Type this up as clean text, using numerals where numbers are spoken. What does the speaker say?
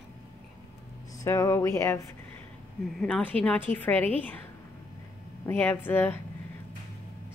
So we have Naughty Naughty Freddy. We have the